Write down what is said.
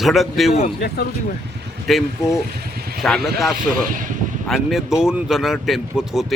धडक देऊन टेम्पो चालकासह अन्य दोन जण टेम्पोत होते.